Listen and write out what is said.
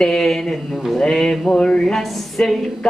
그때는 왜 몰랐을까?